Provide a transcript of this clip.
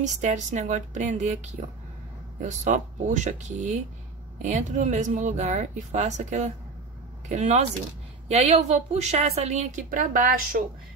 Mistério esse negócio de prender aqui, ó. Eu só puxo aqui, entro no mesmo lugar e faço aquele nozinho. E aí, eu vou puxar essa linha aqui pra baixo.